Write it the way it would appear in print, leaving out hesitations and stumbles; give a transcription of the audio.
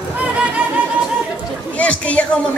Y es que llega un momento.